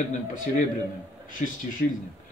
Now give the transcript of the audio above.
Медным, посеребряным, шестижильным.